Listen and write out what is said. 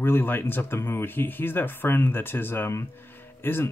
Really lightens up the mood. He's that friend that isn't